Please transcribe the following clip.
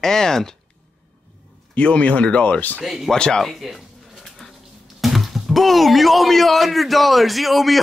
And you owe me $100. Watch out. Boom! You owe me $100. You owe me